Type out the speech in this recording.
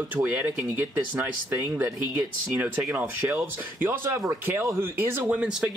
Toyetic, and you get this nice thing that he gets, you know, taken off shelves. You also have Raquel, who is a women's figure.